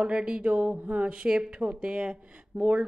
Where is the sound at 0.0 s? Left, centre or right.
Centre.